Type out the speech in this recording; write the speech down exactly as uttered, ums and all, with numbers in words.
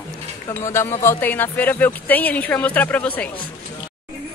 Vamos dar uma volta aí na feira, ver o que tem e a gente vai mostrar pra vocês.